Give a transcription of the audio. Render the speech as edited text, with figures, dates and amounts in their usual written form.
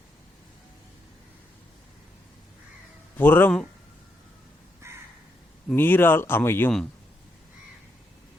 புறம் நீரால் அமையும்.